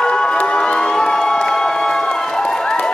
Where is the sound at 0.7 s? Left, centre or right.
Centre.